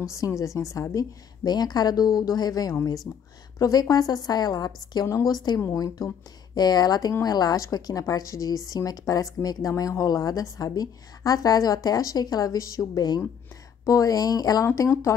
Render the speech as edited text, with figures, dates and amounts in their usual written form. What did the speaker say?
Um cinza, assim, sabe? Bem a cara do Réveillon mesmo. Provei com essa saia lápis, que eu não gostei muito. Ela tem um elástico aqui na parte de cima que parece que meio que dá uma enrolada, sabe? Atrás eu até achei que ela vestiu bem, porém, ela não tem um toque.